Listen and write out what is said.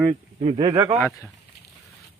তুমি দিয়ে দেখো। আচ্ছা।